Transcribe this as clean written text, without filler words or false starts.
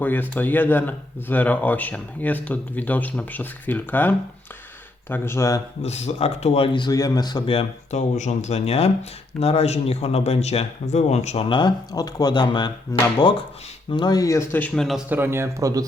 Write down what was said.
Jest to 1.08. Jest to widoczne przez chwilkę. Także zaktualizujemy sobie to urządzenie. Na razie niech ono będzie wyłączone. Odkładamy na bok. No i jesteśmy na stronie producenta.